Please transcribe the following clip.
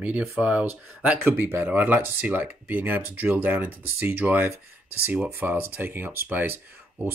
Media files. That could be better. I'd like to see like being able to drill down into the C drive to see what files are taking up space.